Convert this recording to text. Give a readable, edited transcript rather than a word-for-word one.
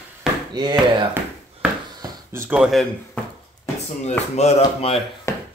Yeah. Just go ahead and get some of this mud off my